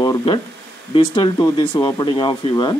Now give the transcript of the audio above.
Foregut. Distal to this opening of your